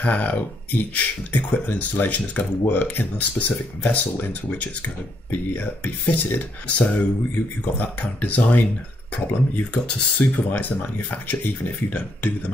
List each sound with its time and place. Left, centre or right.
0.0 s speech: left